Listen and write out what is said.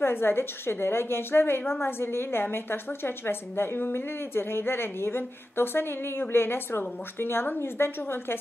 Vəlizadə çıxış edərək Gənclər və İdman Nazirliyi ilə əməkdaşlıq çərçivəsində ümummilli lider Heydər Əliyevin 90 illik yubileyinə həsr olunmuş dünyanın 100-dən çox ölkəsində.